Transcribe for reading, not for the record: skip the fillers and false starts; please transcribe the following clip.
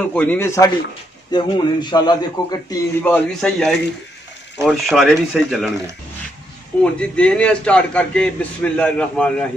کوئی نہیں وی ساڈی۔ تے ہن انشاءاللہ دیکھو کہ ٹین دی آواز وی صحیح آئے گی اور اشارے وی صحیح چلن گے۔ ہن جی دیکھنے آں سٹارٹ کر کے، بسم اللہ الرحمن الرحیم۔